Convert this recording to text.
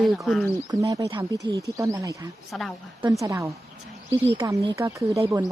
คือคุณแม่ไปทำพิธีที่ต้นอะไรคะ สะเดาค่ะ ต้นสะเดา ใช่ พิธีกรรมนี้ก็คือได้บน